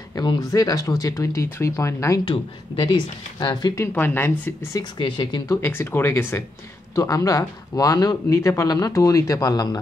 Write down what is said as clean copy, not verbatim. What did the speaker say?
এবং জেড আসলো হচ্ছে 23.92, that is 15.96কে সে কিন্তু এক্সিড করে গেছে। তো আমরা ওয়ানও নিতে পারলাম না, টুও নিতে পারলাম না।